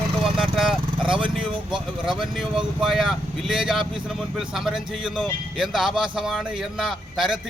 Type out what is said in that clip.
കൊണ്ടുവന്നിട്ട് revenue വകുപ്പായ village ഓഫീസിന് മുൻപിൽ സമരം ചെയ്യുന്നു. എന്ത് ആഭാസമാണ് എന്ന തരത്തിൽ.